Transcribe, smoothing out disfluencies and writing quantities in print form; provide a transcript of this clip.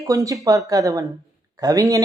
கொஞ்சி பார்க்காதவன் கவிஞனே.